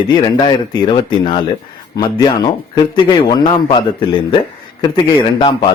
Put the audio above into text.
2024 மத்தியானம் கிருத்திகை 1ஆம் பாதத்திலிருந்து கிருத்திகை 2ஆம் பாதம்.